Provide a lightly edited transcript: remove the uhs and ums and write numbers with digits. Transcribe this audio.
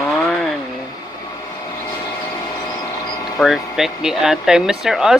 Perfect di atay Mr.